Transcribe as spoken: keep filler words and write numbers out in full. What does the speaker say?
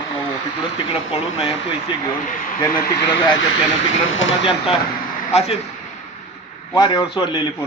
इकडून तिकडं पळू नये पैसे घेऊन, त्यांना तिकडं जायचं, त्यांना तिकडं, पुन्हा जनता अशीच वाऱ्यावर सोडलेली पुन्हा.